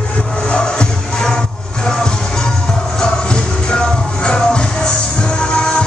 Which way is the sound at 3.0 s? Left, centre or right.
Centre.